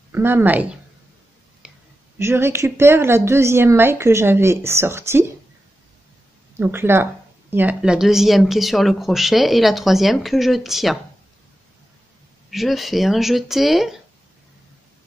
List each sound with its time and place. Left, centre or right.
0.1 s a woman's voice: centre
1.6 s a sound: centre
2.1 s a woman's voice: centre
6.5 s a woman's voice: centre
12.4 s speech: centre